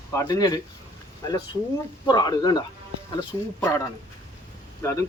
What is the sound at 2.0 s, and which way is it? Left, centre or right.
Speech, centre.